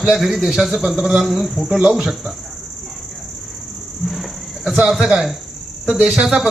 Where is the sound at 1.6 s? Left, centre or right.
Centre.